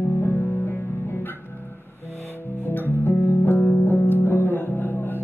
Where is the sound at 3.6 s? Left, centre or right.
Left.